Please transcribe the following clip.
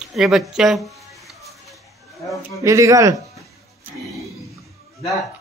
ये बच्चे, ये निकल।